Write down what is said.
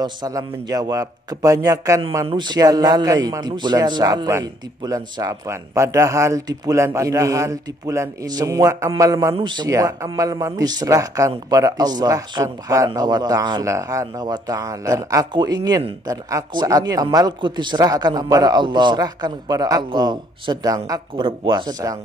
Wasallam menjawab, kebanyakan manusia lalai di bulan Sya'ban. Padahal di bulan ini semua amal manusia diserahkan kepada Allah Subhanahu wa Ta'ala. Dan aku ingin saat amalku diserahkan kepada Allah, aku sedang berpuasa.